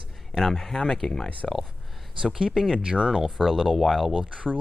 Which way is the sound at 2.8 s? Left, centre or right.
Right.